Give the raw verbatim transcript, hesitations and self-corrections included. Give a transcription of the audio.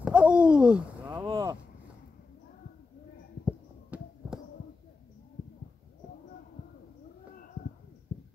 Au! Bravo.